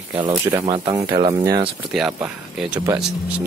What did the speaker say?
Kalau sudah matang dalamnya seperti apa. Oke, coba.